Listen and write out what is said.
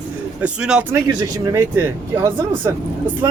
Suyun altına girecek şimdi Mehdi. Hazır mısın? Islan.